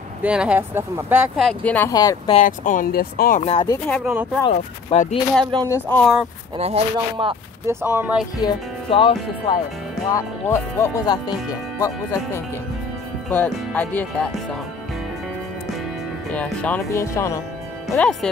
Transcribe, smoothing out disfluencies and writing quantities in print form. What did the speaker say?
Then I had stuff in my backpack. Then I had bags on this arm. Now, I didn't have it on the throttle, but I did have it on this arm, and I had it on this arm right here. So I was just like, what was I thinking? What was I thinking? But I did that, so yeah, Shauna being Shauna. Well, that's it.